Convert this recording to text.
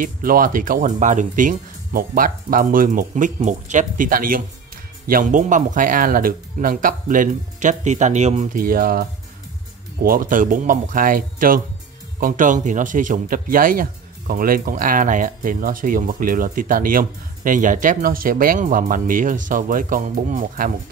Loa thì cấu hình 3 đường tiếng, một bass 30, một mic, một chép titanium. Dòng 4312A là được nâng cấp lên chép titanium thì của từ 4312 trơn. Con trơn thì nó sử dụng chép giấy nha. Còn lên con A này thì nó sử dụng vật liệu là titanium, nên giải chép nó sẽ bén và mạnh mẽ hơn so với con 4121.